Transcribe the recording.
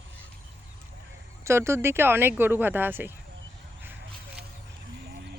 চতুর্দিকে অনেক গরু বাঁধা আছে।